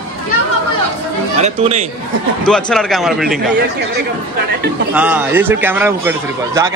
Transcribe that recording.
अरे तू नहीं, तू अच्छा लड़का है हमारा बिल्डिंग का। हाँ, ये सिर्फ कैमरा बुक है सिर्फ। जा।